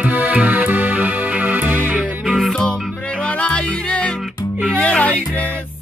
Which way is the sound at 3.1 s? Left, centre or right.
Left.